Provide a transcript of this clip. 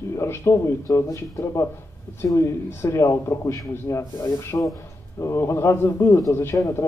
Арештовують, то значить треба цілий серіал про Кучму зняти. А якщо Гонгадзе вбили, то звичайно треба.